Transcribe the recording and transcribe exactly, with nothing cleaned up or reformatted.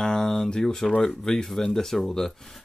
And he also wrote V for Vendetta, or the